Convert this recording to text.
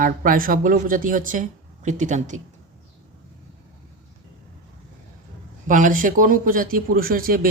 আর প্রায় সবগুলো উপজাতি হচ্ছে পিতৃতান্ত্রিক। বাংলাদেশের কোন উপজাতি পুরুষের চেয়ে